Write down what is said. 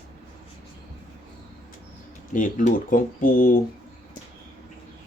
เลขรูดของปู่